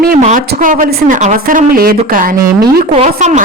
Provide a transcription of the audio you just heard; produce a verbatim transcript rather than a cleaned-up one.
మార్చుకోవలసిన అవసరం లేదు, కానీ మీకోసం.